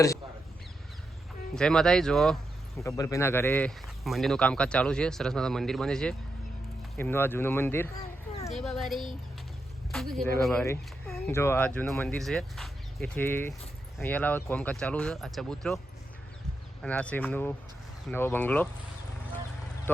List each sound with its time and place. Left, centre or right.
1.5 s speech: centre
10.2 s speech: centre
16.8 s speech: centre